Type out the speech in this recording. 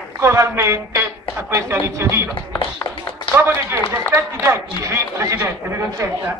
Coralmente a questa iniziativa. Dopodiché gli aspetti tecnici, Presidente, mi consenta,